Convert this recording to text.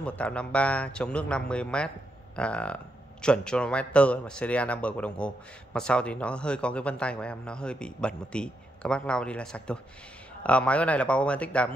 1853, chống nước 50m, chuẩn chronometer và serial number của đồng hồ. Mặt sau thì nó hơi có cái vân tay của em, nó hơi bị bẩn một tí, các bác lau đi là sạch thôi. Máy con này là Powermatic.